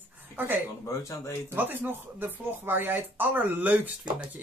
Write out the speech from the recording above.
Oké. Ik was gewoon een broodje aan het eten. Wat is nog de vlog waar jij het allerleukst vindt dat je